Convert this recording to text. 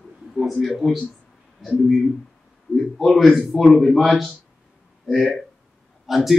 Because we are coaches and we always follow the match until.